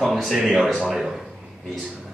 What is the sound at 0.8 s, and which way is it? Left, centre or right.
Speech, centre.